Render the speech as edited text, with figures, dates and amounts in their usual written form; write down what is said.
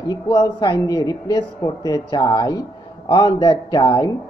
Equal sign দিয়ে replace করতে চাই, on that time.